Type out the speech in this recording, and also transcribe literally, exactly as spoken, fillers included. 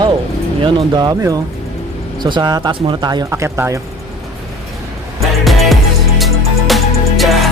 Oh, yan, ang dami oh. So sa taas muna tayo, akyat tayo. Better days. Yeah.